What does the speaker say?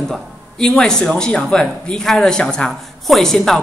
短，因为水溶性养分离开了小肠会先到。